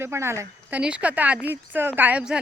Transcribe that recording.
पण आलाय. तनिष्क तर आधीच गायब झाला.